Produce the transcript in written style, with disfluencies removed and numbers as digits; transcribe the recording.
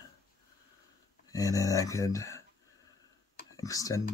And then I could extend